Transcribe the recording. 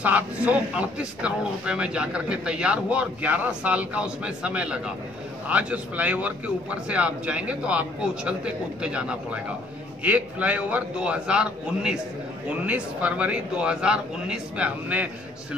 738 करोड़ रुपए में जाकर के तैयार हुआ और 11 साल का उसमें समय लगा। आज उस फ्लाईओवर के ऊपर से आप जाएंगे तो आपको उछलते कूदते जाना पड़ेगा। एक फ्लाईओवर 2019, 19 फरवरी 2019 में हमने।